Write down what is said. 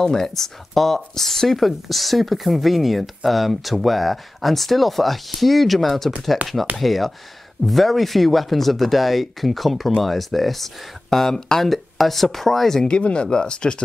Helmets are super, super convenient to wear and still offer a huge amount of protection up here. Very few weapons of the day can compromise this, and are surprising, given that that's just a